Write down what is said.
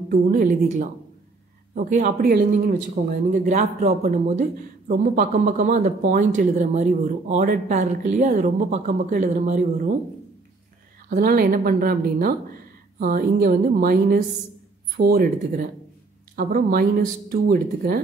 2ன்னு எழுதிக்கலாம். ஓகே, அப்படி எழுதிங்கன்னு வச்சுக்கோங்க. நீங்கள் கிராஃப் ட்ரா பண்ணும்போது ரொம்ப பக்கம் பக்கமாக அந்த பாயிண்ட் எழுதுகிற மாதிரி வரும். ஆர்டர்ட் பேர் இருக்கு இல்லையா, அது ரொம்ப பக்கம் பக்கம் எழுதுகிற மாதிரி வரும். அதனால் நான் என்ன பண்ணுறேன் அப்படின்னா இங்கே வந்து -4 எடுத்துக்கிறேன், அப்புறம் -2 எடுத்துக்கிறேன்.